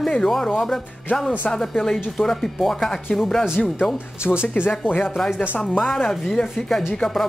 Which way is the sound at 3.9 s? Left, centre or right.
Right.